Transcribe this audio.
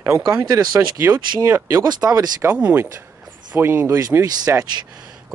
É um carro interessante que eu tinha, eu gostava desse carro muito. Foi em 2007.